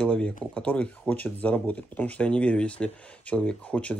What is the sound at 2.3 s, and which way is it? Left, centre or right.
Speech, left.